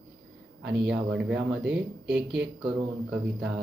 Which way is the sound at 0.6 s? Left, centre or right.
Right.